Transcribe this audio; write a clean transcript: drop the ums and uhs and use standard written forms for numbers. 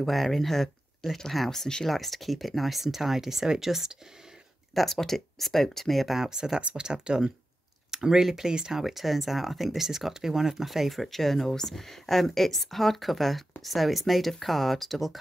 In her little house, and she likes to keep it nice and tidy. So that's what it spoke to me about. So that's what I've done. I'm really pleased how it turns out. I think this has got to be one of my favourite journals. It's hardcover, so it's made of card, double.